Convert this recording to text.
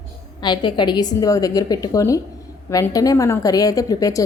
అయితే కడిగేసింది ఒక దగ్గర పెట్టుకొని వెంటనే మనం కర్రీ అయితే ప్రిపేర్.